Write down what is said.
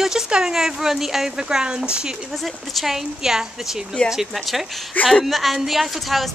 You're just going over on the overground tube, was it the train? Yeah, the tube, not the tube, metro. And the Eiffel Tower's